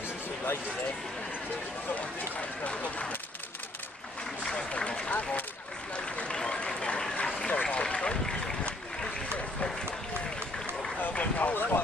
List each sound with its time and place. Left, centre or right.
2.6 s speech: left
4.4 s speech: centre
5.9 s a sound: left
7.2 s vehicle: centre
8.6 s boat: left
11.1 s a sound: left
11.5 s speech: left